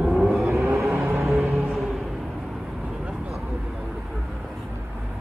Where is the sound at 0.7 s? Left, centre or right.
Right.